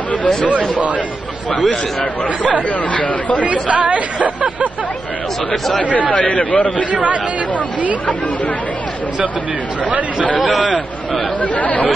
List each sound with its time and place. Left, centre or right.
0.5 s speech: right
1.6 s speech: left
2.9 s a man's voice: left
3.6 s speech: right
5.8 s a man's voice: left
6.9 s speech: right
9.8 s speech: right
11.4 s a man's voice: left